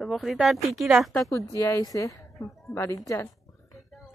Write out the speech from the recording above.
তো বকরি তার ঠিকই রাস্তা খুঁজিয়া আইছে, বাড়িত যার।